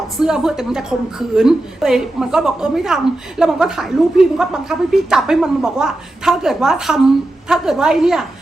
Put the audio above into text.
เสื้อเพื่อแต่มันจะข่มขืนเลยมันก็บอกเออไม่ทำแล้วมันก็ถ่ายรูปพี่มันก็บังคับให้พี่จับให้มันมันบอกว่า ถ้าเกิดว่าทำถ้าเกิดว่าไอ้เนี่ย